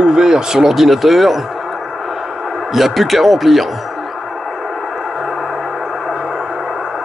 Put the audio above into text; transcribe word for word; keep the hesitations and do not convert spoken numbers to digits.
Ouvert sur l'ordinateur, il n'y a plus qu'à remplir.